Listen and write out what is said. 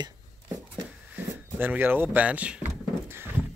Then we got a little bench.